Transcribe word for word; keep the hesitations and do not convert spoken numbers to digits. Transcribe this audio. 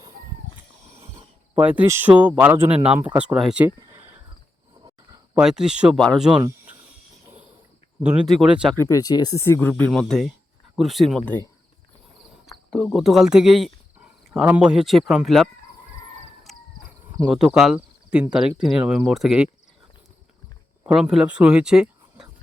পঁয়ত্রিশশো বারো জনের নাম প্রকাশ করা হয়েছে। পঁয়ত্রিশশো বারো জন দুর্নীতি করে চাকরি পেয়েছে এসএসসি গ্রুপ ডির মধ্যে, গ্রুপ সির মধ্যে। তো গতকাল থেকেই আরম্ভ হয়েছে form fill up. গতকাল তিন তারিখ, তিনই নভেম্বর থেকেই form fill up শুরু হয়েছে।